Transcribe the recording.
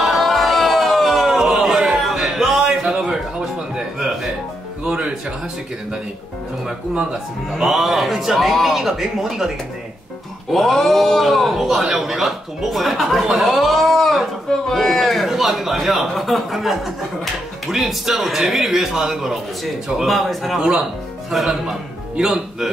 네, 작업을 하고 싶었는데 네, 그거를 제가 할 수 있게 된다니 정말 꿈만 같습니다. 아. 이거 진짜 맥미니가 맥머니가 되겠네. 오! 돈 보고 하냐 우리가? 돈 보고 해? 오! 돈 보고 해. 돈 보고 하는 거 아니야? 그러면 우리는 진짜로 재미를 위해서 하는 거라고. 그치. 저 음악을 사랑하는. 노랑 사랑하는 마음 이런. 네.